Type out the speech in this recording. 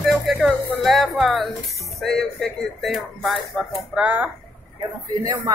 Ver o que que eu levo, não sei o que que tem mais para comprar. Eu não fiz nenhuma.